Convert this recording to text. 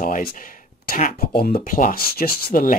Tap on the plus just to the left.